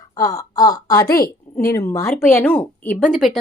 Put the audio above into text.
అదే నేను మారిపోయాను, ఇబ్బంది పెట్టాను.